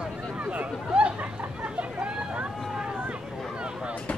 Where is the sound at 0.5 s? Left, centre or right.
Right.